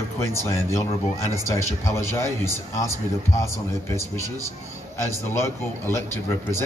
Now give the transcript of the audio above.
Of Queensland, the Honourable Annastacia Palaszczuk, who's asked me to pass on her best wishes as the local elected representative.